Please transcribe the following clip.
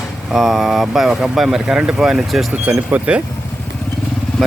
ఒక అబ్బాయి మరి కరెంటు పని చేస్తూ చనిపోతే. మరి.